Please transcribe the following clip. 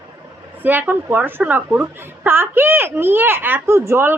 সে এখন পড়াশোনা করুক, তাকে নিয়ে এত জল।